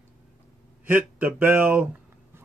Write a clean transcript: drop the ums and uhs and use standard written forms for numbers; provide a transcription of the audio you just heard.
Hit the bell.